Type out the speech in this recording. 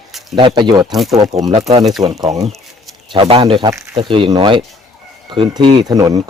ได้ประโยชน์ทั้งตัวผมแล้วก็ในส่วนของ ชาวบ้านด้วยครับ ก็คืออย่างน้อย พื้นที่ถนน